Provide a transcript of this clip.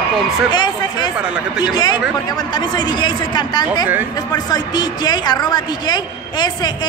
Con Z, con C, Ese es para la gente que no sabe. DJ, Porque bueno, también soy DJ, soy cantante. Es por soy DJ, @DJ SE.